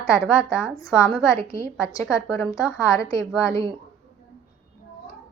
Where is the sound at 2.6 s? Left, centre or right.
Centre.